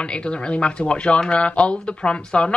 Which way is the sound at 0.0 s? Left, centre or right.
Left.